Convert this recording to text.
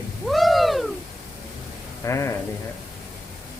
นี่ฮะ